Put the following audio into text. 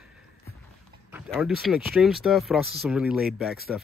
I want to do some extreme stuff, but also some really laid back stuff.